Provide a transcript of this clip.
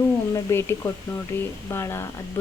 ಒಮ್ಮೆ ಭೇಟಿ ಕೊಟ್ಟು ನೋಡ್ರಿ, ಭಾಳ ಅದ್ಭುತ.